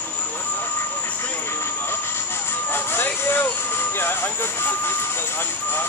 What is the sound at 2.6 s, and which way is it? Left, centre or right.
Music, left.